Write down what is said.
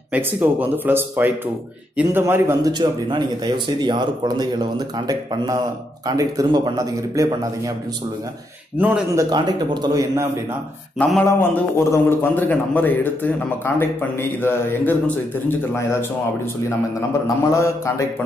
மெக்சிகோவுக்கு வந்து +52. இந்த மாதிரி வந்துச்சு அப்படின்னா நீங்கள் தயவுசெய்து யாரும் குழந்தைகளை வந்து கான்டாக்ட் திரும்ப பண்ணாதீங்க, ரிப்ளை பண்ணாதீங்க அப்படின்னு சொல்லுங்க. இன்னொன்று, இந்த கான்டாக்டை பொறுத்தளவு என்ன அப்படின்னா, நம்மளாம் வந்து ஒருத்தவங்களுக்கு வந்திருக்க நம்பரை எடுத்து நம்ம கான்டாக்ட் பண்ணி இதை எங்கே இருக்குன்னு சொல்லி தெரிஞ்சுக்கலாம் ஏதாச்சும் அப்படின்னு சொல்லி நம்ம இந்த நம்பரை நம்மளாக கான்டாக்ட்.